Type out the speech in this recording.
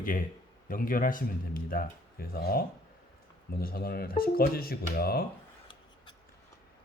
이게 연결하시면 됩니다. 그래서 먼저 전원을 다시 꺼주시고요.